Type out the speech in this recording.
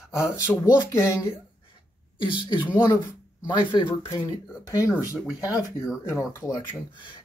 So Wolfgang is one of my favorite painters that we have here in our collection.